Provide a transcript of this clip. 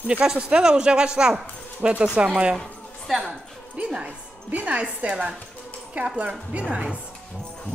Мне кажется, Стелла уже вошла в это самое. Stella, be nice. Be nice, Stella. Kepler, be nice.